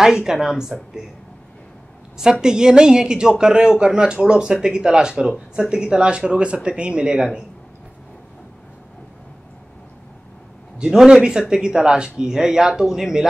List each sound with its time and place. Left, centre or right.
0.0 s speech: centre
2.4 s speech: centre
10.8 s speech: centre